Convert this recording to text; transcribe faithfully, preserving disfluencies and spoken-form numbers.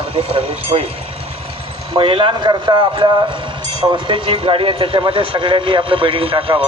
प्रवेश होईल. महिलांकरता आपल्या संस्थेची गाडी आहे, त्याच्यामध्ये सगळ्यांनी आपलं बेडिंग टाकावं.